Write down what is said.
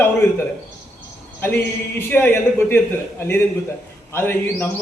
ಅವರು ಇರ್ತಾರೆ. ಅಲ್ಲಿ ಈ ವಿಷಯ ಎಲ್ರಿಗೂ ಗೊತ್ತಿರ್ತದೆ, ಅಲ್ಲಿ ಏನೇನು ಗೊತ್ತಾ. ಆದರೆ ಈ ನಮ್ಮ.